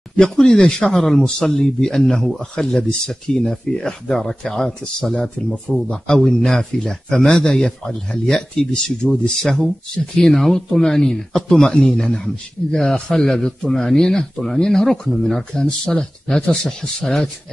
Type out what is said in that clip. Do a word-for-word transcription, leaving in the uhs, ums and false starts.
يقول: إذا شعر المصلي بأنه أخل بالسكينة في إحدى ركعات الصلاة المفروضة أو النافلة فماذا يفعل؟ هل يأتي بسجود السهو؟ السكينة أو الطمأنينة؟ الطمأنينة، نعم. إذا أخل بالطمأنينة، الطمأنينة ركن من أركان الصلاة، لا تصح الصلاة.